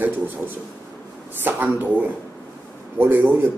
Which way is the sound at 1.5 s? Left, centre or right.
Right.